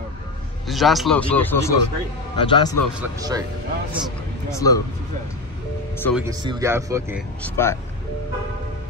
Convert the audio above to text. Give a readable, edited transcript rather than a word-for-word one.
Just drive slow, slow, slow, slow. Now drive slow, straight. Slow. So we can see we got a fucking spot.